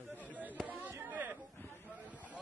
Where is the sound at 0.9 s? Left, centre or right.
Right.